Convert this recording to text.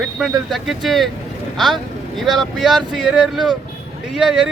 ఫిట్మెంట్లు తగ్గించి ఈవేళ PRC ఎరియర్లు, DA.